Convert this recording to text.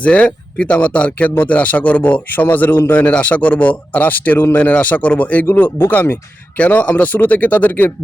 যে পিতামাতার খেদমতের আশা করব, সমাজের উন্নয়নের আশা করব, রাষ্ট্রের উন্নয়নের আশা করব, এগুলো বোকামি। কেন আমরা শুরু থেকে তাদেরকে